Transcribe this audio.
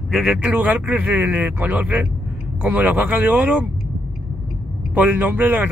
Desde este lugar que se le conoce como la Faja de Oro, por el nombre de la